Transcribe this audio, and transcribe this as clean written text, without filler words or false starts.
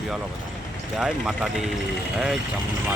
હાલો બધા, જય માતાજી, જય ચામુંડમાં.